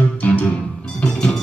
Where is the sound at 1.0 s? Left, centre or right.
Centre.